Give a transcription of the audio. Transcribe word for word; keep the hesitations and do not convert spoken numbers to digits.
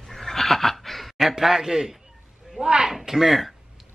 Aunt Peggy. What? Come here.